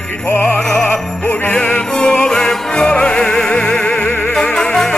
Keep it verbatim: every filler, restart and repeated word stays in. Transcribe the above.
Gitana, cubierto de flores.